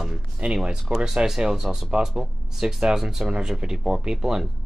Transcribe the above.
Anyways, quarter-size hail is also possible. 6,754 people in